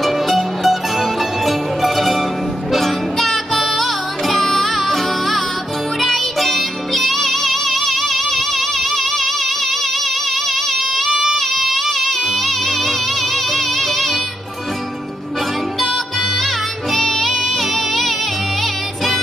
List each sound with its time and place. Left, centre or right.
0.0 s music: centre
11.1 s child singing: centre
11.3 s music: centre
16.9 s music: centre